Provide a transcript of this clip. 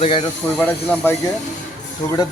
গাড়িটার ছবি পাঠাইছিলাম বাইকে, ছবিটা।